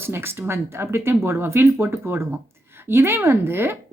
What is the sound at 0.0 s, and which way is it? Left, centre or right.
Speech, right.